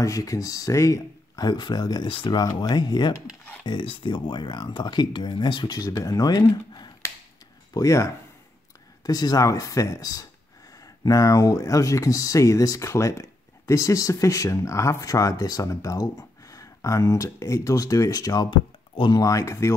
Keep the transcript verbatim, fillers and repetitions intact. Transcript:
As you can see, hopefully I'll get this the right way. Yep, it's the other way around. I keep doing this, which is a bit annoying. But yeah, this is how it fits. Now, as you can see, this clip, this is sufficient. I have tried this on a belt and it does do its job, unlike the